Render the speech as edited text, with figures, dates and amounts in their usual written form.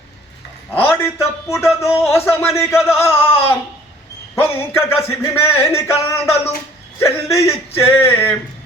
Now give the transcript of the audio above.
ఆడి తప్పుట దోషమని కదా కొంకక శిభిమేని కండలు చెల్లి ఇచ్చే.